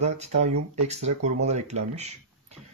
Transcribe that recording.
Titanyum ekstra korumalar eklenmiş.